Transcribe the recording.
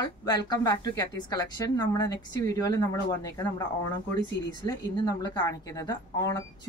Welcome back to Cathy's Collection. നമ്മുടെ next വീഡിയോയിൽ നമ്മൾ വന്നേക്കുന്നത് നമ്മുടെ ഓണക്കോടി സീരീസിൽ ഇന്ന് നമ്മൾ കാണിക്കുന്നത്.